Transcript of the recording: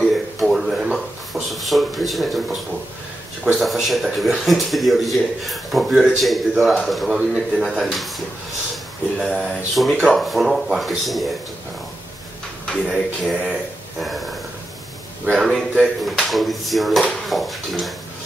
Dire polvere, ma forse solo semplicemente un po' sporco. C'è questa fascetta che ovviamente è di origine un po' più recente, dorata, probabilmente natalizia. Il suo microfono, qualche segnetto, però direi che è veramente in condizioni ottime.